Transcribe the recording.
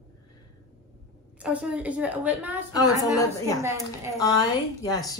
Oh, so is it a lip mask? Oh, it's a lip, yeah. And then eye, yes.